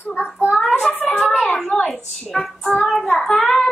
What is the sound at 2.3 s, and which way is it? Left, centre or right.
A child's voice, centre.